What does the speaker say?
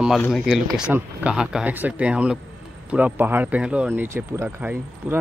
मालूम है कि लोकेशन कहाँ का है। देख सकते हैं हम लोग पूरा पहाड़ पे हैं और नीचे पूरा खाई, पूरा।